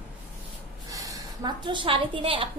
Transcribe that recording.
মাত্র 3.5-এ আপনি।